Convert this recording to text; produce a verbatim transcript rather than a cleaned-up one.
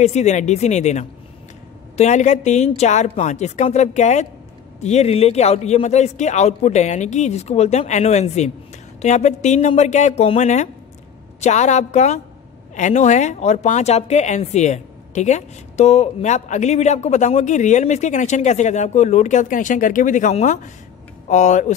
ए सी देना, D C नहीं देना। तो यहाँ लिखा है तीन चार पाँच, इसका मतलब क्या है, ये रिले के आउट, ये मतलब इसके आउटपुट है, यानी कि जिसको बोलते हैं हम N O N C. तो यहाँ पे तीन नंबर क्या है, कॉमन है, चार आपका एन ओ है और पाँच आपके एन सी है, ठीक है। तो मैं आप अगली वीडियो आपको बताऊंगा कि रियल में इसके कनेक्शन कैसे करते हैं, आपको लोड के साथ कनेक्शन करके भी दिखाऊंगा और उस।